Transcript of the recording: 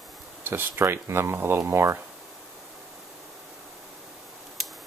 to straighten them a little more.